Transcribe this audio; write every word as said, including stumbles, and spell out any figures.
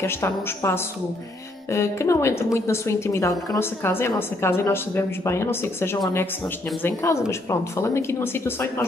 Quer estar num espaço uh, que não entre muito na sua intimidade, porque a nossa casa é a nossa casa e nós sabemos bem, a não ser que seja um anexo que nós tenhamos em casa, mas pronto, falando aqui numa situação em que nós